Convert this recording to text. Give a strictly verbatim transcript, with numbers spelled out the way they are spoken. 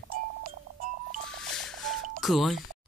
Que guay.